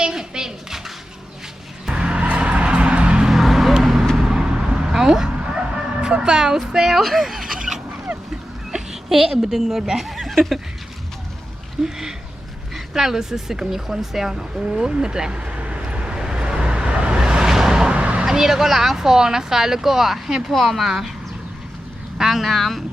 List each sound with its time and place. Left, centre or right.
0.0 s a sound: centre
1.9 s music: right
3.2 s a sound: centre
4.2 s vehicle: centre
5.7 s music: right
6.7 s speech: centre
6.9 s a sound: centre
8.7 s a woman's voice: centre
11.8 s speech: centre
12.7 s speech: centre
15.4 s vehicle: right; by 17.9 s centre
17.9 s vehicle: right
18.3 s speech: centre
22.2 s speech: centre